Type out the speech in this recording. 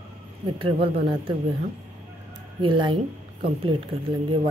ये ट्रेबल बनाते हुए हम ये लाइन कंप्लीट कर लेंगे।